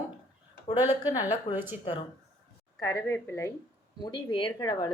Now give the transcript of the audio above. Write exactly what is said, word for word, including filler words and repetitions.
உடலுக்கு நல்ல குளிர்ச்சி தரும். கருவேப்பிலை முடி வேர்களை வலு.